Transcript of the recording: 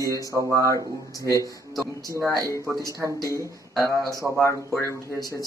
সবার ঊর্ধ্বে। তো চীনা এই প্রতিষ্ঠানটি সবার উপরে উঠে এসেছে।